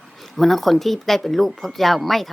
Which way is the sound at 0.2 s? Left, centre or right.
Centre.